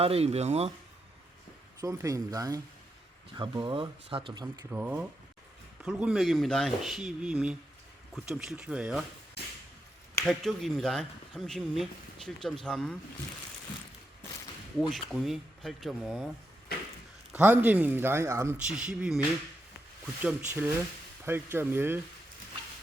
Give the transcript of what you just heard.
아래병어 쏨팽입니다. 잡어 4.3kg. 붉은맥입니다. 12미 9.7kg예요. 백조기입니다. 30미 7.3, 59미 8.5. 간잼입니다. 암치 12미 9.7, 8.1.